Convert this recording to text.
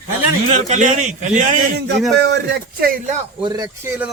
കല്യാണി കല്യാണി. ചിക്കനും കപ്പയും ഒരു രക്ഷയില്ല, ഒരു രക്ഷയില്ല.